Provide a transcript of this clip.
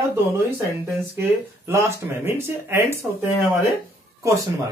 दोनों ही सेंटेंस के लास्ट में, मीन्स एंड्स होते हैं हमारे क्वेश्चन मार्क।